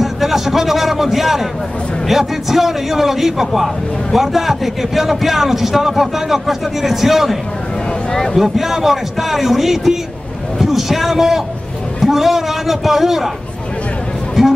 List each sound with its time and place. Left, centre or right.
0.0 s a man's voice: centre
8.1 s speech: left
8.4 s a man's voice: centre
14.4 s music: centre